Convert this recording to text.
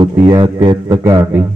Tiya den tekani.